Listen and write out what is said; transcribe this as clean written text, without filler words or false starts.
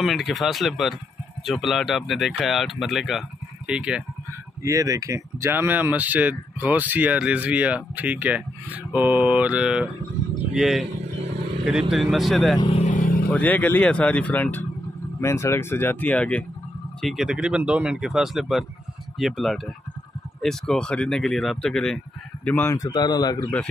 Minute के फासले पर जो प्लाट आपने देखा है 8 मरले का, ठीक है। ये देखें जामिया मस्जिद गौसिया रिजविया, ठीक है। और ये करीब तरीन मस्जिद है और ये गली है सारी फ्रंट मेन सड़क से जाती है आगे, ठीक है। तकरीबन 2 मिनट के फासले पर ये प्लाट है। इसको ख़रीदने के लिए राब्ता करें। डिमांड 17 लाख रुपए।